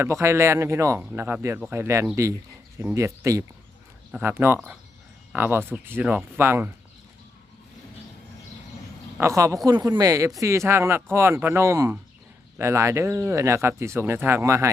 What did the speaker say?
ดบ่ใครแลนนะพี่น้องนะครับเลือดบ่ใครแลนดีเส้นเลือดตีบ นะครับเนาะ เอาเว้าสู่พี่น้องฟัง เอาขอบพระคุณคุณแม่ FC ทางนครพนม หลาย ๆ เด้อนะครับ ที่ส่งแนวทางมาให้